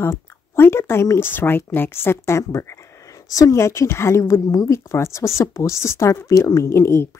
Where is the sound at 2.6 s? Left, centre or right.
Left.